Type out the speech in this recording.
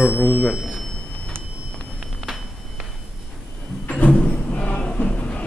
Roosevelt.